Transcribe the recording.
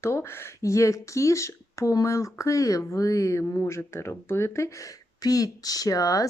То які ж помилки ви можете робити під час